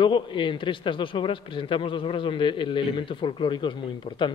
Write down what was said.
Luego, entre estas dos obras, presentamos dos obras donde el elemento folclórico es muy importante.